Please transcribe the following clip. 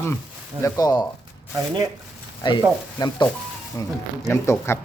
แล้วก็ ไอ้นี่ ไอ้ น้ำตก น้ำตกครับ